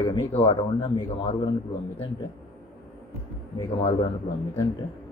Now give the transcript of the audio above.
මේක ඔයාට ඕන නම් මේක මාරු කරන්න පුළුවන් මෙතනට. මේක මාරු කරන්න පුළුවන් මෙතනට.